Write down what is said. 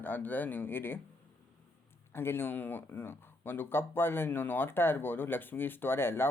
ಆದರೆ ನೀವು ಇರಿ. ಹಾಗೆ ನೀವು ಒಂದು ಕಪ್ಪಲ್ಲಿ ನೀವು ನೋಡ್ತಾ ಇರ್ಬೋದು, ಲಕ್ಷ್ಮೀ ಸ್ಟೋರ್ ಎಲ್ಲ.